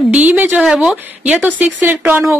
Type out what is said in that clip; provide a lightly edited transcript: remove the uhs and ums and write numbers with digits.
D में जो है वो या तो 6 इलेक्ट्रॉन होगा।